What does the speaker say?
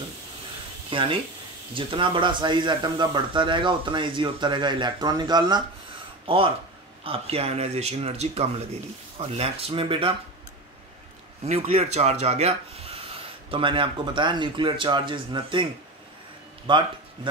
यानी जितना बड़ा साइज एटम का बढ़ता रहेगा उतना इजी होता रहेगा इलेक्ट्रॉन निकालना और आपकी आयोनाइजेशन एनर्जी कम लगेगी। और नेक्स्ट में बेटा न्यूक्लियर चार्ज आ गया, तो मैंने आपको बताया nuclear charge is nothing but the